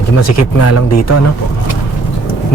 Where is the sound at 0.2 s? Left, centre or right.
Left.